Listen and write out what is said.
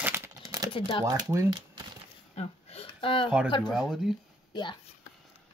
It's a duck. Blackwing. Oh. Pot of Duality. Yeah.